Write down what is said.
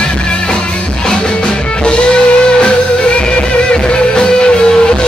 (no speech)